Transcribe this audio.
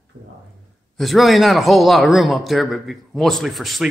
There's really not a whole lot of room up there, but mostly for sleeping.